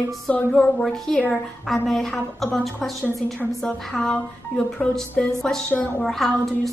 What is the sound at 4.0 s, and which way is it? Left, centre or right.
A woman's voice, centre.